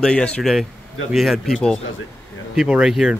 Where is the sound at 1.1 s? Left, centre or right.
Centre.